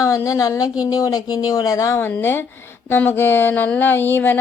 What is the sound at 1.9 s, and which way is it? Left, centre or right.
Speech, left.